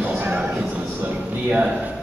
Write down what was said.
Also about kids on the slip. The